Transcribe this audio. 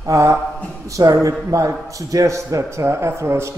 So it might suggest that atherosclerosis.